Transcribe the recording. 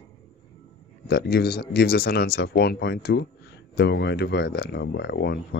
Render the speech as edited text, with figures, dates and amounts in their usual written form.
That gives us an answer of 1.2. Then we're going to divide that now by 1.